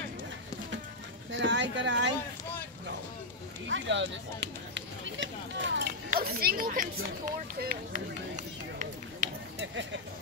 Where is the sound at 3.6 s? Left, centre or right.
Right.